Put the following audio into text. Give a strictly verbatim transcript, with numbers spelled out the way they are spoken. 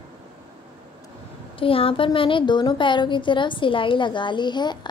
तो यहाँ पर मैंने दोनों पैरों की तरफ सिलाई लगा ली है।